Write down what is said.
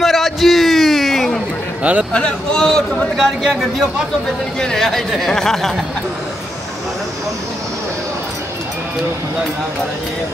महाराज जी। अरे ओ चमत्कार क्या कर दियो, 500 पैदल क्या रहा है।